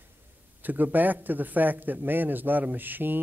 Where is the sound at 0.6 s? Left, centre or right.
Right.